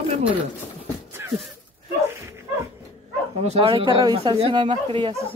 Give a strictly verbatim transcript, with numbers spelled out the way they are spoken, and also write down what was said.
Me muero. Vamos a ver si Ahora hay que revisar si no hay más crías.